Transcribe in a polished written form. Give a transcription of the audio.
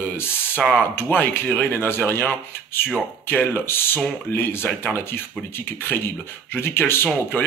Ça doit éclairer les Nazairiens sur quelles sont les alternatives politiques crédibles. Je dis quelles sont au pluriel.